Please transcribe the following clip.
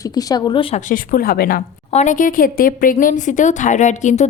চিকিৎসাগুলো successful হবে না। অনেকের ক্ষেত্রে প্রেগনেন্সিতেও থাইরয়েড কিন্তু